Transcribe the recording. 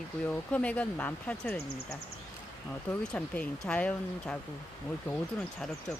이고요. 금액은 18,000원입니다. 독일 샴페인 자연자구 뭐 이렇게 오두는 잘 없죠.